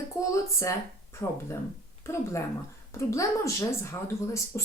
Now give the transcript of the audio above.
Коло — це problem. Проблема. Проблема вже згадувалась у